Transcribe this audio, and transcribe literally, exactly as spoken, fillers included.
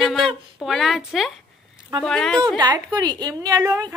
আমার পড়া আছে। আমি কিন্তু ডায়েট করি, এমনি আলু আমি।